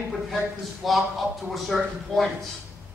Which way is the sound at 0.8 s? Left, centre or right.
Centre.